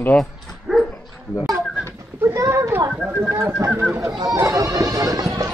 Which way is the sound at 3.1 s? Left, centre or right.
Right.